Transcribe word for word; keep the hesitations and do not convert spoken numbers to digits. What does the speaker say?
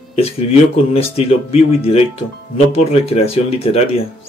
Escribió con un estilo vivo y directo, no por recreación literaria,